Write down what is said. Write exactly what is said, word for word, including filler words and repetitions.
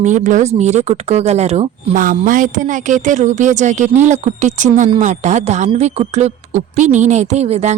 మీ blouse మీరే కుట్టుకోగలరు. మా అమ్మ అయితే నాకైతే రూబియా జాకెట్ని ఇలా కుట్టించిందనమాట. దానివి కుట్లు ఉప్పి నేనైతే ఈ విధంగా.